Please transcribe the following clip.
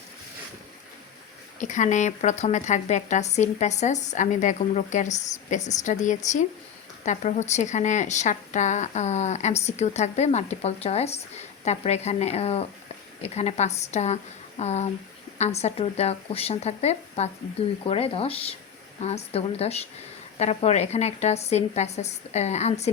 এখানে প্রথমে থাকবে একটা সিন প্যাসেজ, আমি বেগম রোকেয়ার প্যাসেজটা দিয়েছি। তারপর হচ্ছে এখানে 7টা এমসিকিউ থাকবে, মাল্টিপল চয়েস। তারপর এখানে 5টা answer to the question থাকবে, 5 2 করে 10, 5 দুগুণে 10। তারপর এখানে একটা scene passage, unseen.